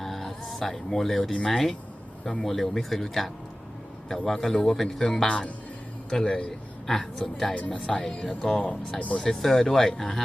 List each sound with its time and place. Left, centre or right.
0.0 s a sound: centre
1.5 s speech: centre
7.5 s speech: left
7.9 s speech: centre